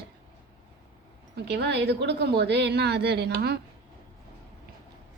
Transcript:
ஓகேவா? இது கொடுக்கும்போது என்ன ஆகுது அப்படின்னா,